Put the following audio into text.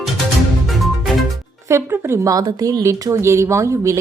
பிப்ரவரி மாதத்தில் லிட்ரோ எரிவாயு விலை